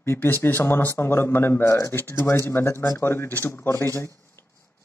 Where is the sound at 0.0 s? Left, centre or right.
Left.